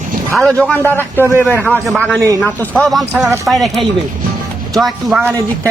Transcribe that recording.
ভালো দোকানদার রাখতে হবে এবার আমাকে বাগানে, না তো সব আম শালারা পায়রা খেয়ে নিবে। চ একটু বাগানের দিক।